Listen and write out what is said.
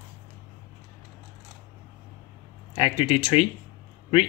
Activity 3. Read